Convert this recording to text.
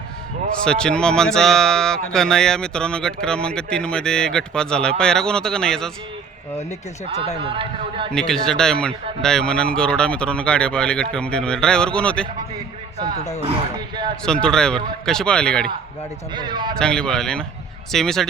सचिन मामांचा कन्हैया मित्रांनो गट क्रमांक 3मध्ये गटपास झालाय. पायरा कोण होता कन्हैयाचाच? निखिल शेटचा डायमंड. निखिलचा डायमंड. डायमंड आणि गरोडा मित्रांनो गाड्या पळाली गट क्रमांक 3मध्ये. ड्रायव्हर कोण होते? संतू ड्रायव्हर. संतू ड्रायव्हर. कशी पळाली गाडी? गाडी छान पळाली. चांगली पळाली ना? सेमीसाठी.